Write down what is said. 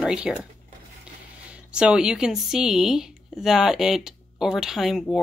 Right here. So you can see that it over time wore.